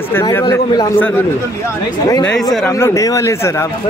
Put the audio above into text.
Night वाले को मिला, हम लोग को नहीं मिला। नहीं सर, हम लोग डे वाले सर। आप।